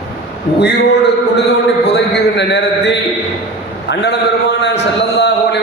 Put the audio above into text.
உயிரோடு குழி தோண்டி புதைக்குகின்ற நேரத்தில் அண்ணலம் பெருமானார் ஸல்லல்லாஹு அலைஹி.